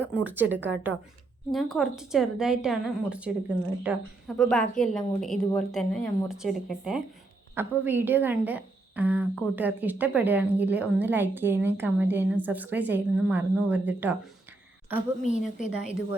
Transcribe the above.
മുറിച്ചെടുക്കാം കേട്ടോ. ഞാൻ കുറച്ച് ചെറുതായിട്ടാണ് മുറിച്ചെടുക്കുന്നത് കേട്ടോ. അപ്പോൾ ബാക്കിയെല്ലാം കൂടി ഇതുപോലെ തന്നെ ഞാൻ മുറിച്ചെടുക്കട്ടെ. അപ്പോൾ വീഡിയോ കണ്ട് കൂട്ടുകാർക്ക് ഇഷ്ടപ്പെടുകയാണെങ്കിൽ ഒന്ന് ലൈക്ക് ചെയ്യാനും കമൻറ്റ് ചെയ്യാനും സബ്സ്ക്രൈബ് ചെയ്യാനൊന്നും മറന്നു പോകരുത് കേട്ടോ. അപ്പോൾ മീനൊക്കെ ഇതാ ഇതുപോലെ.